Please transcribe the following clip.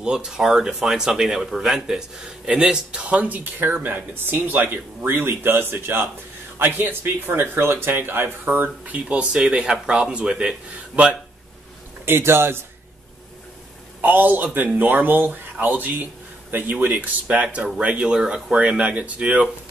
Looked hard to find something that would prevent this, and this Tunze CareMagnet seems like it really does the job. I can't speak for an acrylic tank. I've heard people say they have problems with it, but it does all of the normal algae that you would expect a regular aquarium magnet to do.